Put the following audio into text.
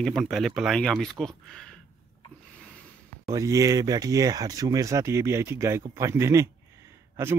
अपन पहले पिलाएंगे हम इसको। और ये बैठी है हर्षू मेरे साथ, ये भी आई थी गाय को पानी देने। हर्षू।